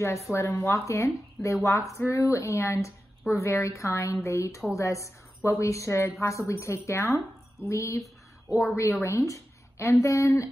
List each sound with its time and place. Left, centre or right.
0.3 s a woman's voice: left
8.5 s a woman's voice: centre
9.0 s a woman's voice: left